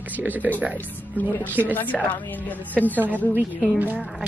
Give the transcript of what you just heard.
6 years ago, you guys, and they have the cutest stuff. So I'm so happy we came back.